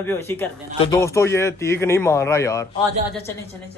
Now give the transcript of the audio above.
बेहोशी कर देना। तो दोस्तों, ये अतीक नहीं मान रहा यार। आजा आजा, चलें चलें।